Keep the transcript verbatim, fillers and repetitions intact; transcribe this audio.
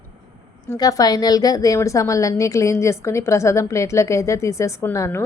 ఇంకా ఫైనల్గా దేవుడి సామాన్లు అన్నీ క్లీన్ చేసుకుని ప్రసాదం ప్లేట్లోకి అయితే తీసేసుకున్నాను.